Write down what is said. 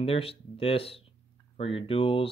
There's this for your duals.